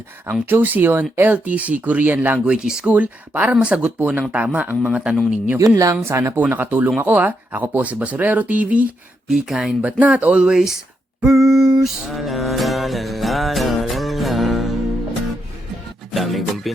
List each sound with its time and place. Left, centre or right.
0.4 s speech: right
2.4 s speech: centre
2.9 s speech: right
5.5 s speech: right
5.9 s speech: right
9.3 s speech: centre
9.8 s speech: right
11.2 s music: centre
16.1 s music: centre